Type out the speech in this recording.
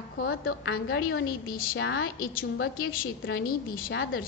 રાખો તો આંગળીઓની દિશા એ ચુંબકીય ક્ષેત્રની દિશા.